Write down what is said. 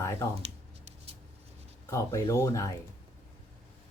ายต้อง เข้าไปรู้ใน